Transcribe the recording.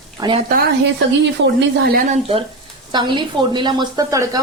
आणि आता हे सगळी ही फोडणी झाल्यानंतर चांगली फोडणीला मस्त तडका.